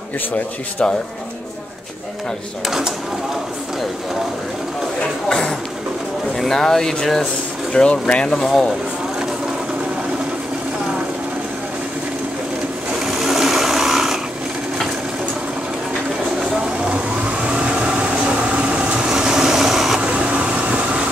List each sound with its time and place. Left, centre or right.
5.3 s speech: centre
7.7 s speech: left
8.3 s speech: centre
13.0 s sewing machine: centre
16.3 s vehicle: right
20.0 s a sound: right